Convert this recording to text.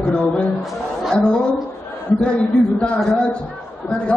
Genomen. En waarom? Die breng ik nu vandaag uit. Daar ben ik.